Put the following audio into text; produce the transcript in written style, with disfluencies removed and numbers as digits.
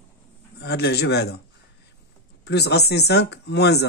هاد العجب هذا plus racine 5 moins 1.